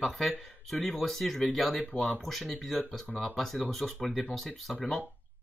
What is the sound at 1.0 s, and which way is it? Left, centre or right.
Speech, centre.